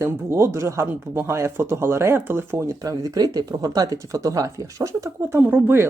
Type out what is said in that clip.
Було. Дуже гарно допомагає фотогалерея в телефоні, прям відкрити і прогортайте ті фотографії. Що ж ви такого там робили?